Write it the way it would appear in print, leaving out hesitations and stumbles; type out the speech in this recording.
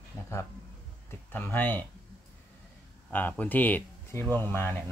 นะครับ ติดทำให้ พื้นที่ที่ร่วงลงมาเนี่ย